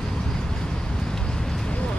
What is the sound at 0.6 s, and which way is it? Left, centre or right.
Vehicle, centre.